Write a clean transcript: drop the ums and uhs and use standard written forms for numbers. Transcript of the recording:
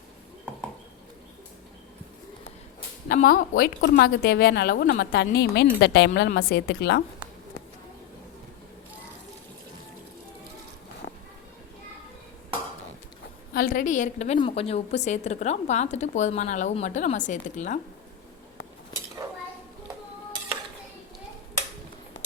நம்ம ஒயிட் குருமாவுக்கு தேவையான அளவு நம்ம தண்ணியுமே இந்த டைமில் நம்ம சேர்த்துக்கலாம். ஆல்ரெடி ஏற்கனவே நம்ம கொஞ்சம் உப்பு சேர்த்துருக்குறோம். பார்த்துட்டு போதுமான அளவு மட்டும் நம்ம சேர்த்துக்கலாம்.